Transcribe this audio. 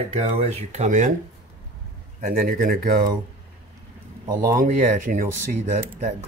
Go as you come in, and then you're going to go along the edge, and you'll see that that